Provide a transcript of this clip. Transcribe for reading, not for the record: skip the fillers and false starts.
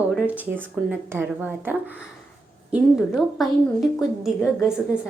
Powder చేసుకున్న తర్వాత ఇందులో పైనుండి కొద్దిగా గసగసాలు.